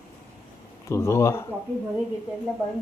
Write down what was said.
તો જો. ચોકી ભરી ગઈ એટલે બંધ.